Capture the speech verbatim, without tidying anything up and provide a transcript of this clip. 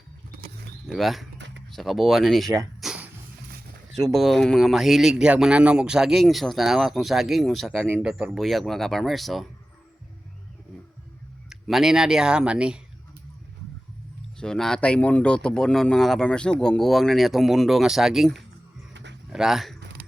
Di ba? Sa kabuuan na ni siya. Subong mga mahilig diha mananom og saging. So tanawa kung saging unsa kanindot pagbuyag, mga ka-farmers. So mani na diha ha, mani. So naatay mundo tubonon, mga ka-farmers, no, guwang-guwang na niya tong mundo nga saging. Ra.